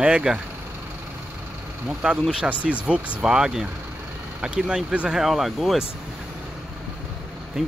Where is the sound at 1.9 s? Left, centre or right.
Right.